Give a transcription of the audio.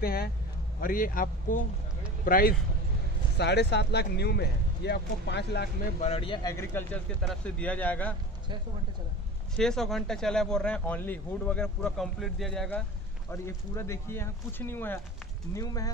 हैं। और ये आपको प्राइस 7.5 लाख न्यू में है, ये आपको 5 लाख में बरड़िया एग्रीकल्चर की तरफ से दिया जाएगा। 600 घंटे चला, 600 घंटा चला है बोल रहे हैं ओनली। हुड वगैरह पूरा कंप्लीट दिया जाएगा। और ये पूरा देखिए, यहाँ कुछ नहीं हुआ है, न्यू में है।